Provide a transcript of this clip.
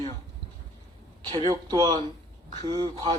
개벽 또한 그.